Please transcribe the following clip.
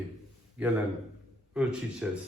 Gelen ölçü içerisinde.